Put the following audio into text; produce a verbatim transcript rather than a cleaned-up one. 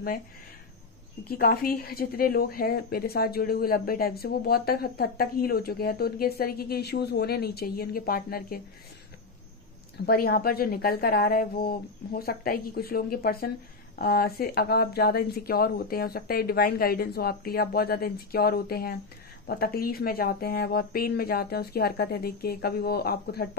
मैं, क्योंकि काफ़ी जितने लोग हैं मेरे साथ जुड़े हुए लंबे टाइम से, वो बहुत तक हद तक हील हो चुके हैं, तो उनके इस तरीके के इश्यूज होने नहीं चाहिए उनके पार्टनर के। पर यहाँ पर जो निकल कर आ रहा है वो हो सकता है कि कुछ लोगों के पर्सन से अगर आप ज़्यादा इनसिक्योर होते हैं, हो सकता है डिवाइन गाइडेंस हो आपके लिए, आप बहुत ज़्यादा इनसिक्योर होते हैं, बहुत तकलीफ में जाते हैं, बहुत पेन में जाते हैं उसकी हरकतें देख के, कभी वो आपको थर्ड।